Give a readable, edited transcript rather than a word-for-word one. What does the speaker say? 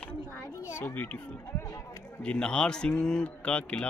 So beautiful. ये नाहर सिंह का किला।